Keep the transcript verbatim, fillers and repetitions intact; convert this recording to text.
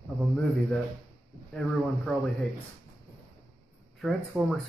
of a movie that everyone probably hates. Transformers.